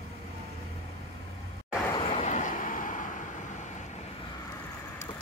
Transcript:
(no speech)